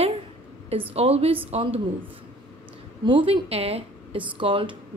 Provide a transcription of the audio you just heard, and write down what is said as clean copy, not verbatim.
Air is always on the move. Moving air is called